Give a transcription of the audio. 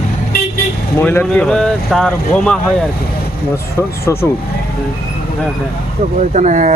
মহিলার কি হয়? তার বোমা হয় আর কি। শ্বশুর। হ্যাঁ। তো এখানে।